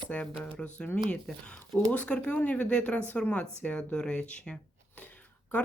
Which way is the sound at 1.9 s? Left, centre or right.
Left.